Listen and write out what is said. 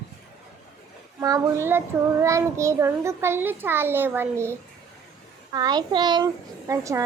మా ఊళ్ళో చూడడానికి రెండు కళ్ళు చాలేవండి. హాయ్ ఫ్రెండ్స్, మన ఛానల్.